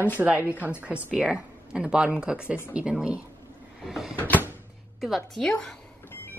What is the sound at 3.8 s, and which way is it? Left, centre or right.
Cupboard open or close, centre.